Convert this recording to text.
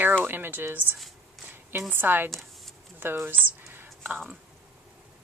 Arrow images inside those.